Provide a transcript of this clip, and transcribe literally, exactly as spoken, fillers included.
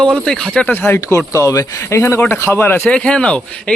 বলো তো, এই খাঁচাটা সাইড করতে হবে। এখানে কটা খাবার আছে, এখানে নাও। এই।